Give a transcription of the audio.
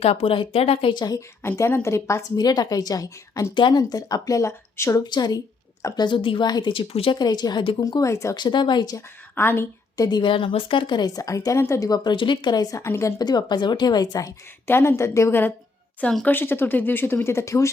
कापूर आहे त्या टाकायचे आहे आणि त्यानंतर हे 5 मिरे टाकायचे आहे. आणि त्यानंतर आपल्याला षडोपचारी आपला जो दिवा आहे त्याची पूजा करायची, हळदी कुंकू व्हायचं, अक्षदा व्हायच्या आणि त्या दिव्याला नमस्कार करायचा आणि त्यानंतर दिवा प्रज्वलित करायचा आणि गणपती बाप्पाजवळ ठेवायचा आहे. त्यानंतर देवघरात संकष्टी चतुर्थी दिवशी तुम्ही तिथं ठेवू.